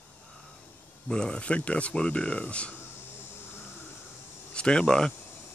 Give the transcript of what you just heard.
But I think that's what it is. Stand by.